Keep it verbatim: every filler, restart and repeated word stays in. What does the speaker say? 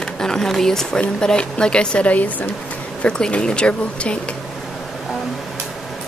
I don't have a use for them, but I, like I said, I use them for cleaning the gerbil tank. Um,